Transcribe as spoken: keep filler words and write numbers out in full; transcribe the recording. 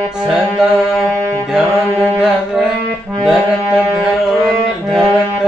सदा ध्यान धर धरत ध्यान धरत।